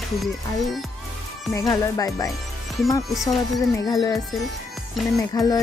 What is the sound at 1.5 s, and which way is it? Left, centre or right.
Speech, centre.